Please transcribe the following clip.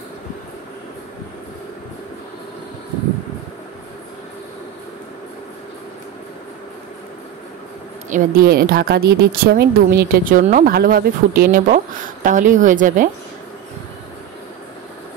এবার দিয়ে ঢাকা দিয়ে দিচ্ছি আমি 2 মিনিটের জন্য, ভালোভাবে ফুটিয়ে নেব, তাহলেই হয়ে যাবে।